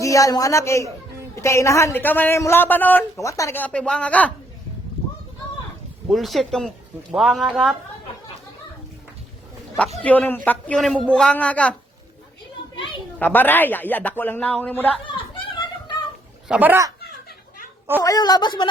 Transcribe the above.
Giya imong anak eh. Ikay inahan, ikaw man mo laban on. Kawatan ka kape buanga ka. Bullshit kang buanga ka. Pakyo ni mo buanga ka. Sabaray, ya, ya dako lang naong nimo da. Sabara. Oh, ayo labas man.